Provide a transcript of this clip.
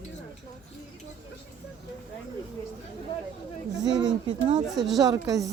Зелень 15, жарко.